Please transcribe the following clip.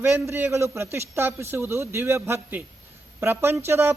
ಸರ್ವೇಂದ್ರಿಯಗಳು ಪ್ರತಿಷ್ಠಾಪಿಸುವುದು ದಿವ್ಯ ಭಕ್ತಿ. ಪ್ರಪಂಚದ.